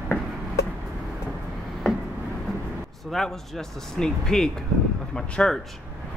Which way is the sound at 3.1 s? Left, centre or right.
Centre.